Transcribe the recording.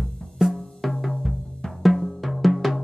(no speech)